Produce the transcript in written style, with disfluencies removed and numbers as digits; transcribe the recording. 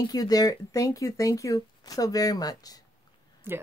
Thank you there. Thank you. Thank you so very much. Yes.